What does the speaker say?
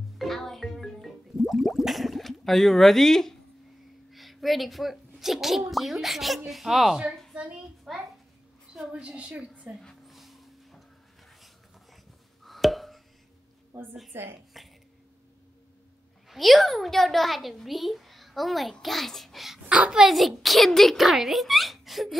Ow, I hurt my leg. Are you ready? Ready for to kick you. Oh, did you show 'em your Oh. shirt, Sunny? What? Show what your shirt say. What does it say? You don't know how to read. Oh my gosh. Appa's in kindergarten.